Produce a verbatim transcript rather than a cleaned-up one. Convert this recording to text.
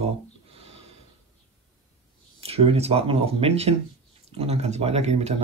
Ja. Schön, jetzt warten wir noch auf ein Männchen und dann kann es weitergehen mit der